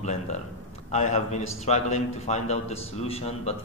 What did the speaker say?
Blender. I have been struggling to find out the solution, but